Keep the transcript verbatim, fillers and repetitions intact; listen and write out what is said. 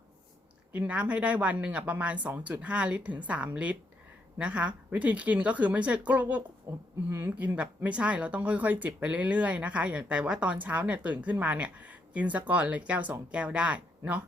กินน้ำให้ได้วันหนึ่งอ่ะประมาณ สองจุดห้า ลิตรถึง สาม ลิตรนะคะ วิธีกินก็คือไม่ใช่กรก กินแบบไม่ใช่เราต้องค่อยๆจิบไปเรื่อยๆนะคะ อย่างแต่ว่าตอนเช้าเนี่ยตื่นขึ้นมาเนี่ยกินซะก่อนเลยแก้วสองแก้วได้เนาะ